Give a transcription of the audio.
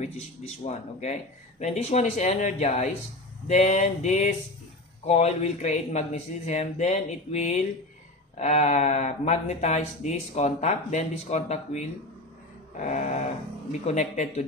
Which is this one, okay? When this one is energized, then this coil will create magnetism, then it will magnetize this contact, then this contact will be connected to